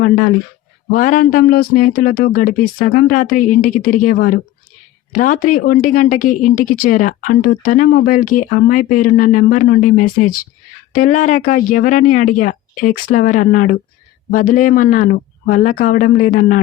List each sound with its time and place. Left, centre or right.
0.9 s a woman's voice: left